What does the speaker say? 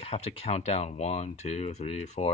Have to count down 1, 2, 3, 4.